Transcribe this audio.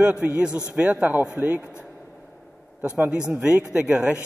Wie Jesus Wert darauf legt, dass man diesen Weg der Gerechtigkeit